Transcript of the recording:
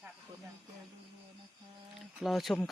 รอชม